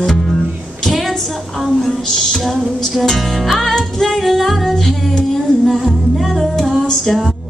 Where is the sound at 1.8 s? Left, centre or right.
Centre.